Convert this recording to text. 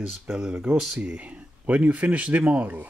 Is Bela Lugosi. When you finish the model.